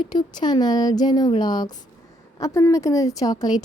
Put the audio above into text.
YouTube channel Jeno vlogs. അപ്പം നമുക്കിന്ന് chocolate.